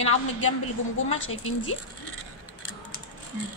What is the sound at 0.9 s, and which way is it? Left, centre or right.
Speech, left.